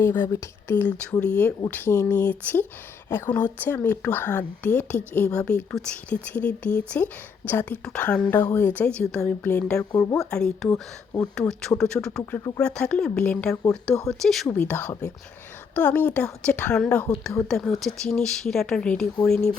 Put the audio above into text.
এইভাবে ঠিক তেল ঝরিয়ে উঠিয়ে নিয়েছি। এখন হচ্ছে আমি একটু হাত দিয়ে ঠিক এইভাবে একটু ছিঁড়ে ছিঁড়ে দিয়েছি, যাতে একটু ঠান্ডা হয়ে যায়। যেহেতু আমি ব্লেন্ডার করব, আর একটু একটু ছোটো ছোটো টুকরো টুকরা থাকলে ব্লেন্ডার করতে হচ্ছে সুবিধা হবে। তো আমি এটা হচ্ছে ঠান্ডা হতে হতে আমি হচ্ছে চিনি শিরাটা রেডি করে নিব।